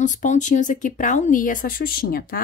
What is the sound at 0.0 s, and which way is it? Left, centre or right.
Speech, left.